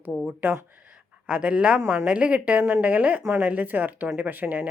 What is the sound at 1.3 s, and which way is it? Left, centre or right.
Speech, centre.